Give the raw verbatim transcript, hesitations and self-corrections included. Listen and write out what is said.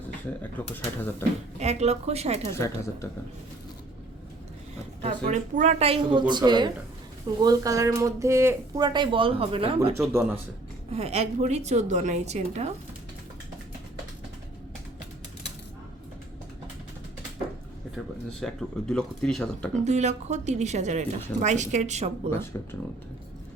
এক লক্ষ ষাট হাজার টাকা। এক লক্ষ ষাট হাজার। ষাট হাজার টাকা। তারপরে পুরাটাই হচ্ছে গোল কালারের মধ্যে, পুরাটাই বল হবে না, এক ভরি চোদ্দ আনা আছে। হ্যাঁ, এক ভরি চোদ্দ আনা এই চেনটা। এটার প্রাইস হচ্ছে এক দুই লক্ষ তিরিশ হাজার টাকা। দুই লক্ষ তিরিশ হাজার এটা, বাইশ ক্যারেট সবগুলো। বাইশ ক্যারেটের মধ্যে।